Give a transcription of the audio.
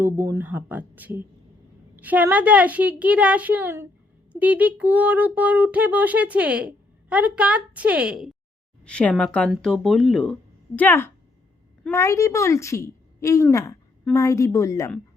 বোন হাঁপাচ্ছে। শ্যামাদা শিগগির আসুন, দিদি কুয়োর উপর উঠে বসেছে আর কাঁদছে। শ্যামাকান্ত বলল, যা মাইরি বলছি, এই না মাইরি বললাম।